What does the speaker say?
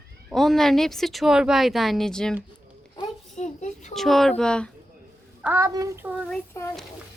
Onların hepsi çorbaydı anneciğim. Hepsi de çorba. Çorba. Abim çorba sen.